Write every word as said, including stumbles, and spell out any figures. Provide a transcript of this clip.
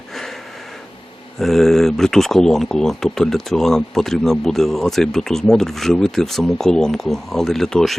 е, Bluetooth колонку. Тобто для цього нам потрібно буде оцей Bluetooth модуль вживити в саму колонку. Але для того, щоб